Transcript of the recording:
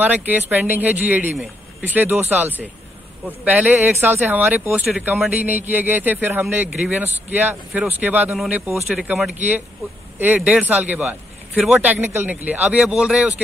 हमारा case pending है GAD में पिछले 2 साल से। और पहले 1 साल से हमारे पोस्ट रिकमेंड ही नहीं किए गए थे, फिर हमने ग्रीवेंस किया, फिर उसके बाद उन्होंने पोस्ट रिकमेंड किए 1.5 साल के बाद, फिर वो टेक्निकल निकले। अब ये बोल रहे हैं उसके।